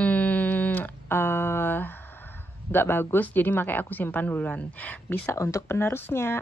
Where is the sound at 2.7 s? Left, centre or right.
Centre.